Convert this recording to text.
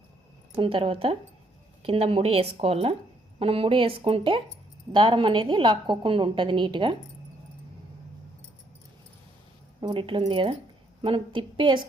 తర్వాత కింద ముడి వేసుకోవాలా. మనం ముడి వేసుకుంటే దారం అనేది లాక్కోకుండా ఉంటుంది నీట్గా. ఇప్పుడు ఇట్లుంది కదా, మనం తిప్పి.